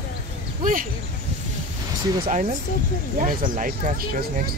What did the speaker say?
Where? See this island? So pretty. And there's a light patch just next.